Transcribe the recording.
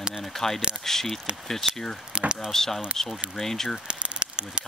And then a Kydex sheath that fits here, my Brous Silent Soldier Ranger with a